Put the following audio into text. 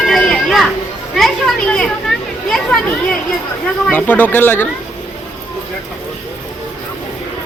बाप्पा डोक्याला लागेल.